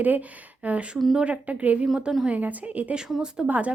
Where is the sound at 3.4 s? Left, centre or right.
Right.